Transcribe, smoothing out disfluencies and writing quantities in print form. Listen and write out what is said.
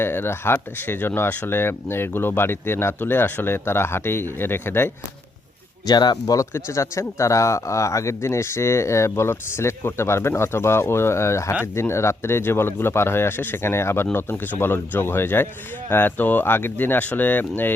হাট, সেজন্য আসলে এগুলো বাড়িতে না তুলে আসলে তারা হাটেই রেখে দেয়। যারা বলদ কিনতে চাচ্ছেন তারা আগের দিন এসে বলদ সিলেক্ট করতে পারবেন, অথবা ও হাটের দিন রাত্রে যে বলদগুলো পার হয়ে আসে সেখানে আবার নতুন কিছু বলদ যোগ হয়ে যায়। তো আগের দিন আসলে।